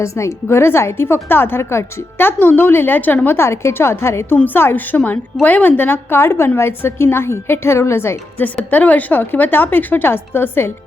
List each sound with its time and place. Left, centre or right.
0.0 s a woman's voice: left
4.4 s a woman's voice: left
8.7 s a woman's voice: left